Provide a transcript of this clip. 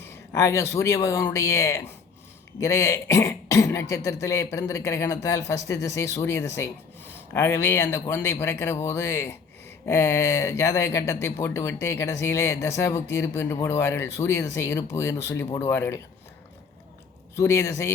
ஆக சூரிய பகவானுடைய கிரக நட்சத்திரத்திலே பிறந்திருக்கிற கணத்தால் ஃபஸ்ட்டு திசை சூரிய திசை. ஆகவே அந்த குழந்தை பிறக்கிற போது ஜாதக கட்டத்தை போட்டுவிட்டு கடைசியிலே தசாபுக்தி இருப்பு என்று போடுவார்கள். சூரிய திசை இருப்பு என்று சொல்லி போடுவார்கள். சூரிய திசை.